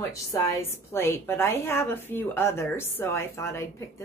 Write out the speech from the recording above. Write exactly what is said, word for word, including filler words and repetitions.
Size plate, but I have a few others, so I thought I'd pick this.